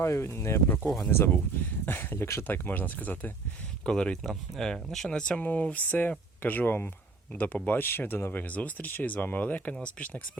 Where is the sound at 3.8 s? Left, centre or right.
Centre.